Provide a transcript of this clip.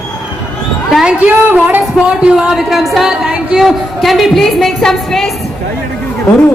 Thank you. What a sport you are, Vikram sir. Thank you. Can we please make some space? ഒരു.